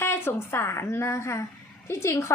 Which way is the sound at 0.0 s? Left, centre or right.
Left.